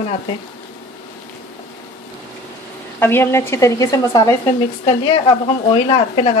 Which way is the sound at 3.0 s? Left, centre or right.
Centre.